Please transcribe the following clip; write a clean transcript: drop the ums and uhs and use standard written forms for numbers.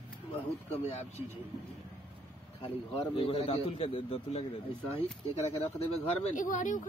बहुत कामयाब चीज है। खाली घर में एगो दातुल के दतुला के दे। ऐसा ही एकरा के रख देबे घर में। एगो।